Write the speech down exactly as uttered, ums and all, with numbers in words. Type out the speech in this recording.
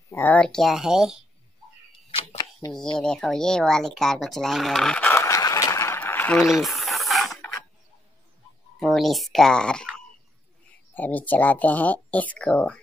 और क्या है, ये देखो, ये वाली कार को चलाएंगे अभी, police police car. अभी चलाते हैं इसको।